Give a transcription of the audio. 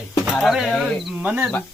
મારા હવે ઘરે મને.